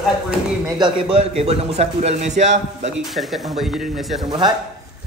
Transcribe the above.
High quality mega cable, kabel nombor 1 dalam Malaysia bagi syarikat Mahabad Engineering Malaysia Sdn Bhd.